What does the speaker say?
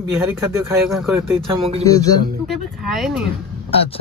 ବିହାରୀ ଖାଦ୍ୟ ଖାଇବାକୁ ତାଙ୍କର ଏତେ ଇଚ୍ଛା, ମୁଁ କିଛି ବୁଝିପାରୁନି। ମୁଁ କେବେ ଖାଏନି। ଆଚ୍ଛା।